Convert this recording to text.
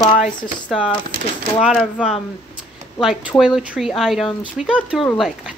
Buys of stuff, just a lot of like toiletry items. We got through like a